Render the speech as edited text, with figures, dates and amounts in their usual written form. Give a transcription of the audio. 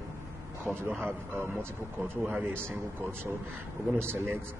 cut, we don't have multiple cuts, we have a single cut. So we're going to select.